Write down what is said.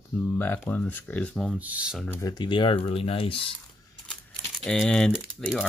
Back ones, greatest moments, 150. They are really nice. And they are.